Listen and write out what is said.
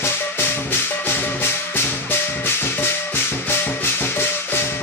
(no speech)